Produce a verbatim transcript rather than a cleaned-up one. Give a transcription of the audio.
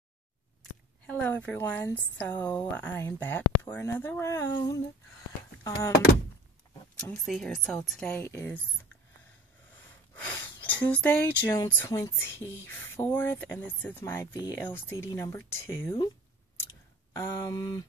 Hello everyone, so I am back for another round. Um, let me see here. So today is Tuesday, June twenty-fourth, and this is my V L C D number two. Um,